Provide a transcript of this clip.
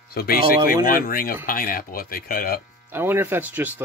So basically one ring of pineapple that they cut up. I wonder if that's just